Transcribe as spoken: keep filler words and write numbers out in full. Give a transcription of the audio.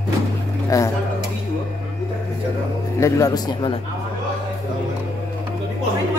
Ah. Lihat dulu arusnya mana?